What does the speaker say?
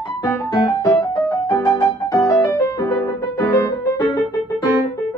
(no speech)